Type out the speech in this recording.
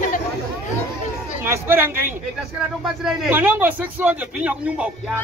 Maswera ngenyi? Taswera, tokubatsirai nei? Mwanangu wasekisiwa ngebhinya kunyumba uko. Ya.